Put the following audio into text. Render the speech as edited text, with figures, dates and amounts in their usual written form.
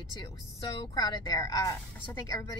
Too. So crowded there. So I think everybody.